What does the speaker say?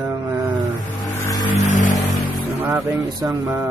Yung aking isang